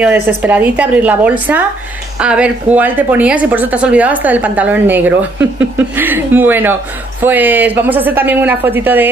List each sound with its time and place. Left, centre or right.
0.0 s a woman's voice: centre